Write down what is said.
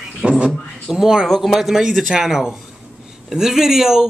Good morning, welcome back to my YouTube channel. In this video,